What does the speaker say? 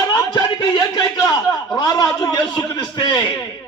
రాజ్యానికి ఏకైక రారాజు యేసుక్రీస్తే.